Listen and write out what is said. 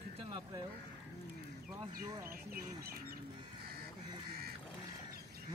کھچن لگ پئے او۔ بس جو ہے سی اوہ۔